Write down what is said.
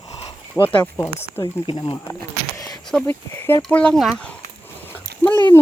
Waterfalls. Ito, hindi naman pala. So, be careful lang ah. Malino.